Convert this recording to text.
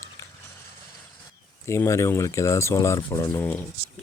இதே மாதிரி உங்களுக்கு ஏதாவது சோலார் போடணும்.